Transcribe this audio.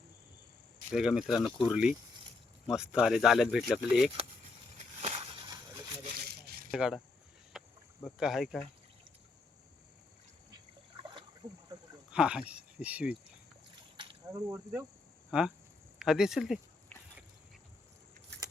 बघा मित्रांनो, कुर्ली मस्त आले, जाल्यात भेटले आपल्याला एक. काढा बघ काय आहे काय. हा हा पिशवी. हा हा, दिसेल ते.